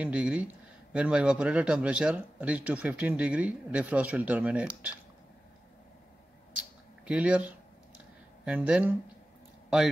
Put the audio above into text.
Degree. When my evaporator temperature reach to 15 degree, defrost will terminate. Clear? And then I